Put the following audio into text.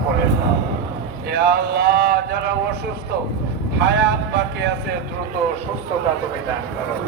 করে দাও। ইয়া আল্লাহ, যারা অসুস্থ, হায়াত বাকি আছে, দ্রুত সুস্থতা তুমি দান করো।